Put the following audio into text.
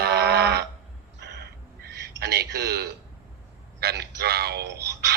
อันนี้คือการกล่าวค